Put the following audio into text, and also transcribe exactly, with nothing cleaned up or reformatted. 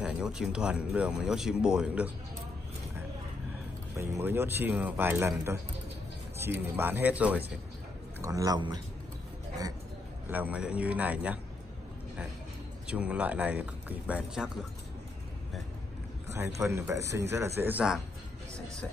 Thể nhốt chim thuần cũng được mà nhốt chim bồi cũng được. Đấy. Mình mới nhốt chim vài lần thôi, chim thì bán hết rồi. Còn lồng này. Đấy. Lồng nó sẽ như thế này nhá. Đấy. Chung cái loại này thì cực kỳ bền chắc rồi. Đấy. Khay phân vệ sinh rất là dễ dàng, sạch sẽ.